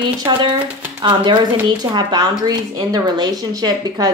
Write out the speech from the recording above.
Each other. There is a need to have boundaries in the relationship because